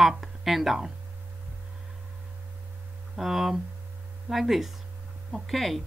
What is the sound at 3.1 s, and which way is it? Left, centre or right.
Speech, centre.